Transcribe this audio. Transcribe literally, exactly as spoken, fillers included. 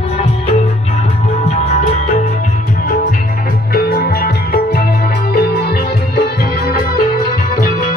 (no speech)